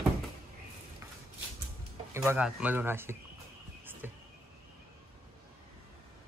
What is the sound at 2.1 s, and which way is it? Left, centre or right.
Speech, centre.